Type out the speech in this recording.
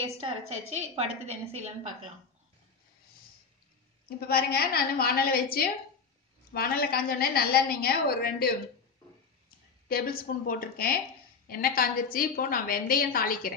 பேஸ்ட்டாக அரைச்சாச்சு. இப்போ அடுத்தது என்ன செய்யலாம்னு பார்க்கலாம். இப்போ பாருங்கள், நான் வானலை வச்சு வானலை காஞ்சோடனே நல்லெண்ணெய்ங்க ஒரு 2 டேபிள் ஸ்பூன் போட்டிருக்கேன். எண்ணெய் காஞ்சிருச்சு. இப்போது நான் வெந்தயம் தாளிக்கிறேன்.